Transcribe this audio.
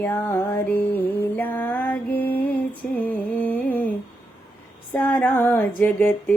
પ્યારી લાગે છે. સારા જગત.